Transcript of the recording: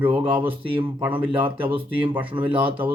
രോഗാവസ്ഥയും പണമില്ലാത്ത അവസ്ഥയും ഭക്ഷണമില്ലാത്ത.